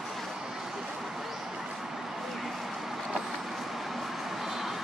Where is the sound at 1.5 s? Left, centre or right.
Centre.